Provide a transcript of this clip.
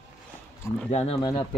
जाना माना।